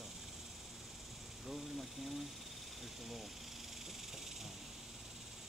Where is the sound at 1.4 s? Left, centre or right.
Centre.